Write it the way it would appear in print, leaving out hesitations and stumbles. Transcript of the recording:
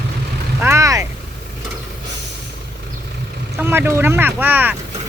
ไป ต้องมาดูน้ำหนักว่า